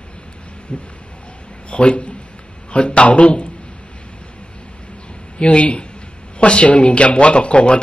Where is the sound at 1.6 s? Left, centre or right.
Left.